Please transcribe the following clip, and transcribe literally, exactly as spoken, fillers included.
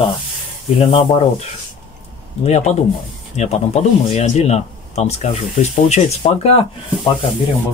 Или наоборот. Ну, я подумаю. Я потом подумаю и отдельно там скажу. То есть, получается, пока, пока берем.